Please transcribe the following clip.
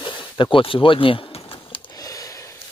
Так от, сьогодні.